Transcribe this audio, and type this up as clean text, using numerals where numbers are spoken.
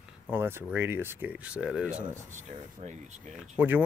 Oh, that's a radius gauge set, isn't it? Yeah, that's the Starrett radius gauge. Would you